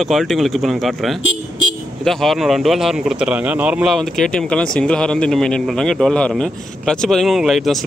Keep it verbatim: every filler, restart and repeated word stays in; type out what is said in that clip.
Quality உங்களுக்கு இப்போ நான் காட்டுறேன். இதான் ஹார்னோட டுவல் ஹார்ன் கொடுத்துட்றாங்க. நார்மலாக வந்து கேடிஎம்க்கெல்லாம் சிங்கிள் ஹார்ன் வந்து இன்னும் மெயின்டைன் பண்ணுறாங்க, twelve horn. Clutch பார்த்தீங்கன்னா உங்களுக்கு லைட் தான்.